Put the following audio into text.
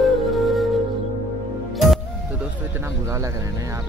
तो दोस्तों इतना बुरा लग रहा है ना यहाँ।